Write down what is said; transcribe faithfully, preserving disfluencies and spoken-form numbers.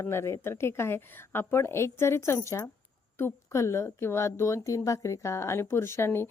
आहे. तर ठीक आहे, आपण एक जरी चमचा तूप खाल्लं किंवा दोन तीन भाकरी खा आणि पुरुषांनी.